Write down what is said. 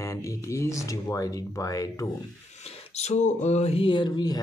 And it is divided by 2. So here we